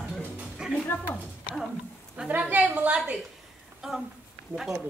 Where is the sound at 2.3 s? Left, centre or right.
Right.